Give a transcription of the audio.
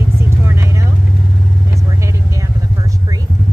Dixie Tornado as we're heading down to the first Creek.